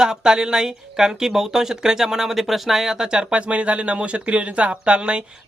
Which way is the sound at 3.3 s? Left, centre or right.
Right.